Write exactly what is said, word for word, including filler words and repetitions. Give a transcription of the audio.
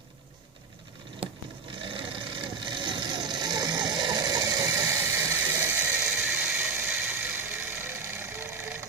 (no speech)